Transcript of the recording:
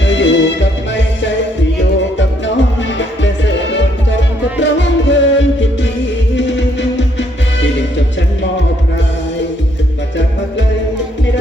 อยู่กับไม่ใจที่อยู่กับน้องและเสือโดนจองกับร้องเพลงคิดดี ที่เรียนจบชั้นมปลายก็จากมาไกลไม่ได้